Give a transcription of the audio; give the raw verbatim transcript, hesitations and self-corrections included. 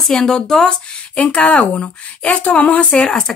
Haciendo dos en cada uno. Esto vamos a hacer hasta